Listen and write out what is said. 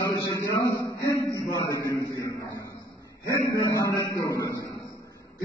Çalışacağız, hem ibadetimizi yapacağız, hem merhametli olacağız.